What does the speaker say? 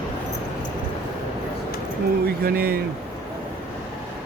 ওইখানে।